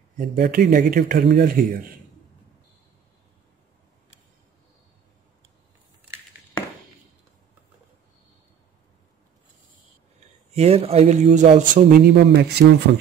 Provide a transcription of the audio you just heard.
and battery negative terminal here. Here I will use also minimum maximum function.